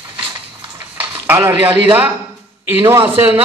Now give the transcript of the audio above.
A la realidad y no hacer nada.